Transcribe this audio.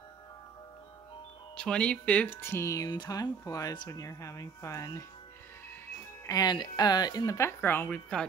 2015. Time flies when you're having fun. And in the background, we've got